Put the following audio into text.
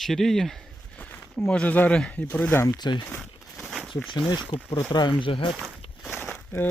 Вечеріє. Ну, може, зараз і пройдемо цю пшеничку, протравимо вже геть.